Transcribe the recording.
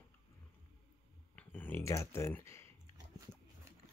You got the